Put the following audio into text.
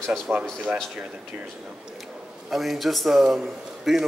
Successful, obviously, last year than 2 years ago. I mean, just being